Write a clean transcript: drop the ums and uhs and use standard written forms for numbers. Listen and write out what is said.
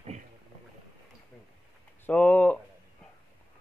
So,